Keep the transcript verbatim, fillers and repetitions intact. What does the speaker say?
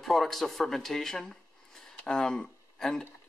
Products of fermentation. Um, and